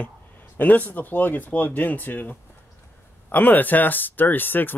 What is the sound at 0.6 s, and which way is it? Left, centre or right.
Speech, left.